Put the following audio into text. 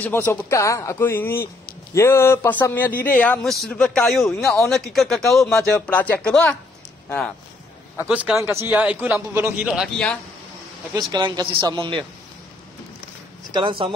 Semua so buka, aku ini ya pasal punya diri ya, mesti berkayu. Ingat owner kita kakao macam pelajar keluar. Ha. Aku sekarang kasih ya, ikut lampu belum hidup lagi ya. Aku sekarang kasih sambung dia. Sekarang sambung.